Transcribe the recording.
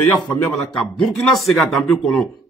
I y'a faamuya b'a la, ka Burukina segin a danbe kɔnɔ.